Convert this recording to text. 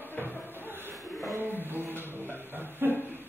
О, Боже.